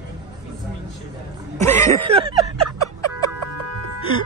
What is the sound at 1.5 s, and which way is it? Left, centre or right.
Speech, centre.